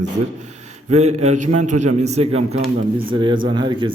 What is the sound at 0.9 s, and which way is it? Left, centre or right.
Speech, right.